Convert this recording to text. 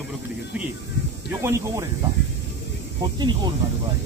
ブロックできる。次、横にこぼれてさ、こっちにゴールがある場合。